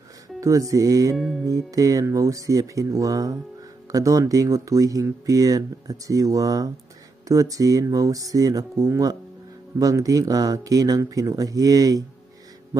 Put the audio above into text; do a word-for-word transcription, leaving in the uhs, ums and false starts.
Tua zin mi ten Mosi a phin wa ka don ding u tui hing pian a chi wa. Tua chin Mosin akungwa bang ding a ke nang phinu a hi.